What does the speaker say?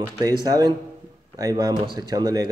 Ustedes saben, ahí vamos echándole.